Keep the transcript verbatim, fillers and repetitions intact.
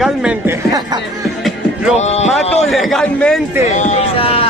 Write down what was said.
Legalmente. Los mato legalmente.